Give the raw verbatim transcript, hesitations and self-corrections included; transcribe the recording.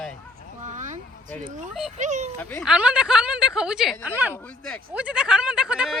One, two, three. Arman দেখো, আরমান দেখো, ওই যে আরমান, ওই যে দেখো, আরমান দেখো, দেখো।